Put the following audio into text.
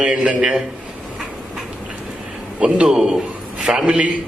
ಹೇಳ್ದಂಗೆ ಒಂದು ಫ್ಯಾಮಿಲಿ.